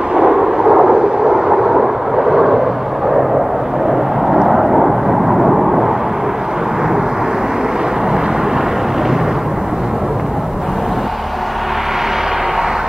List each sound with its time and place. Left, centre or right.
0.1 s thunder: right
4.5 s vehicle: centre